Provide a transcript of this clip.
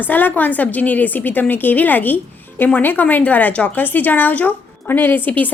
મસાલા corn સબ્જીની recipe તમને કેવી લાગી એ મને કમેન્ટ દ્વારા ચોક્કસથી જણાવજો અને રેસીપી.